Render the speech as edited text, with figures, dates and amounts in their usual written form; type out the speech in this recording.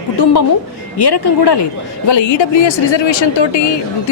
కుటుంబము ఏ రకం కూడా లేదు. ఇవాళ ఈడబ్ల్యూఎస్ రిజర్వేషన్ తోటి.